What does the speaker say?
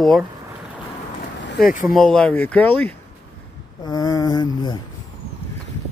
X for Mo, Larry, or Curly. And.